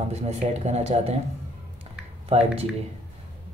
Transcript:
हम इसमें सेट करना चाहते हैं 5 GB।